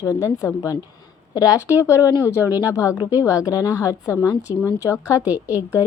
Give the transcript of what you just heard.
વંદન સંપન્ન. રાષ્ટ્રીય પર્વની ઉજવણીના ભાગરૂપે વાગરાના હાથ સમાન ચીમન ચોક ખાતે એક.